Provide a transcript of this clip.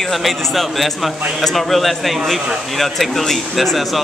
I made this up, but that's my real last name, Leaper. You know, take the leap. That's all.